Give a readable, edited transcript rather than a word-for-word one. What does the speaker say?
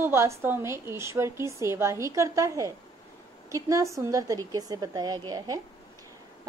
वास्तव में ईश्वर की सेवा ही करता है। कितना सुंदर तरीके से बताया गया है।